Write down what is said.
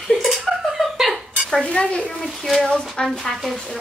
First, you gotta get your materials unpackaged and